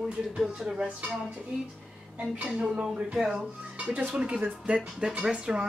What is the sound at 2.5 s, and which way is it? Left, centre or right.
Speech, right.